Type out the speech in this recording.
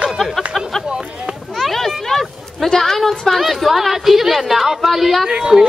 Mit der 21 Johanna Friedländer auf Baliasco.